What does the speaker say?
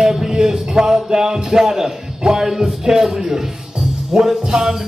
Areas, throttle down data, wireless carriers. What a time to